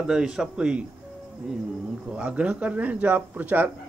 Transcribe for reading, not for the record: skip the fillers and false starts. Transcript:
सबको ही उनको आग्रह कर रहे हैं जो आप प्रचार।